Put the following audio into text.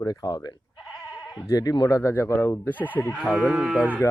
করে খাওয়াবেন। যেটি মোটা তাজা করার উদ্দেশ্যে সেটি খাওয়াবেন 10 গ্রাম।